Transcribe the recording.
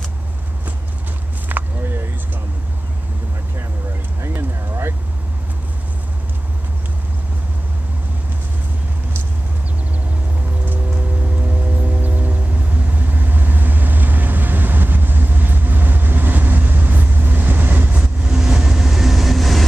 Oh yeah, he's coming. Let me get my camera ready. Hang in there, all right?